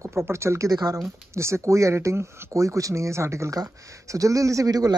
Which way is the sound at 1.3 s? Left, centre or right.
Right.